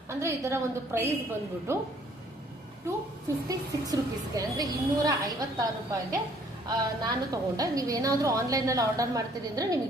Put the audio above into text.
ಅಂದರೆ ಇದರ ಒಂದು ಪ್ರೈಸ್ ಬಂದ್ಬಿಟ್ಟು 256 ರುಪೀಸ್ಗೆ, ಅಂದರೆ 256 ರೂಪಾಯಿಗೆ ನಾನು ತೊಗೊಂಡೆ. ನೀವೇನಾದರೂ ಆನ್ಲೈನಲ್ಲಿ ಆರ್ಡರ್ ಮಾಡ್ತೀರಿ ಅಂದರೆ ನಿಮಗೆ.